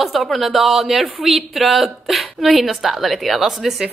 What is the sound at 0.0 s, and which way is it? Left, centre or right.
A woman's voice, centre.